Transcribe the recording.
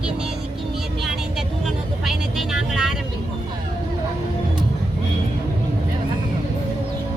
நேதிக்கும் நேர்மையான இந்த தூர நோக்கு பயணத்தை நாங்கள் ஆரம்பிப்போம்.